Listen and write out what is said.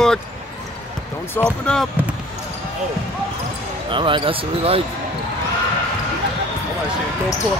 Don't soften up. Oh. All right, that's what we like. I want to say no pull.